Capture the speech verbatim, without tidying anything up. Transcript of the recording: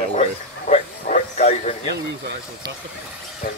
Quick, quick, quick guys in here. Wheels are actually faster.